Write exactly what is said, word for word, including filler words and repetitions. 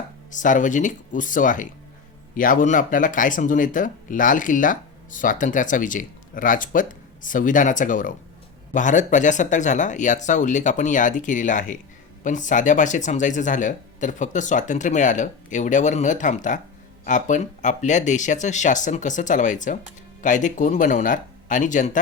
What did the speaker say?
सार्वजनिक उत्सव आहे. यावरून आपल्याला काय समजून येतं? लाल किल्ला स्वातंत्र्याचा विजय, राजपथ संविधानाचा गौरव. भारत प्रजासत्ताक झाला याचा उल्लेख आपण याआधी केलेला आहे. पण साध्या भाषेत समजायचं झालं तर फक्त स्वातंत्र्य मिळालं एवढ्यावर न थांबता आपण आपल्या देशाचं शासन कसं चालवायचं, कायदे कोण बनवणार आणि जनता.